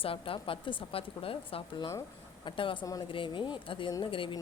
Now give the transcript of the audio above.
சாப்பிட்டா 10 சப்பாத்தி கூட சாப்பிட்லாம். அட்டகாசமான கிரேவி. அது என்ன கிரேவின்னு.